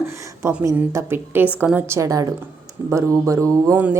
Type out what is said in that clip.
పాపం ఇంత పెట్టేసుకొని వచ్చాడు. బరువు బరువుగా ఉంది.